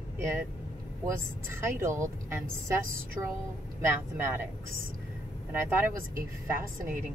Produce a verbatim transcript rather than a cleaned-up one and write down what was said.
It was titled Ancestral Mathematics, and I thought it was a fascinating